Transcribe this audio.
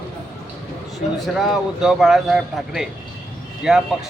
शिवसेना उद्धव बाळासाहेब ठाकरे या पक्ष.